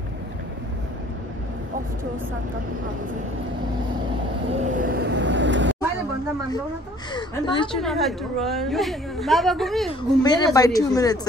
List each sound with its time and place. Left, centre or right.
4.6 s vehicle: right
7.2 s speech: centre
7.7 s a woman's voice: centre
10.2 s speech: centre